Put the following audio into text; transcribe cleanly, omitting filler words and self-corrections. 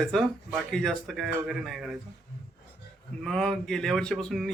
बाकी जास्त काय वगैरे नाही करायचं. मग गेल्या वर्षीपासून.